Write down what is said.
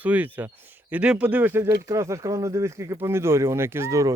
Сується. Іди подивишся, дядь Красашка, воно дивись, скільки помідорів, вони які здорові.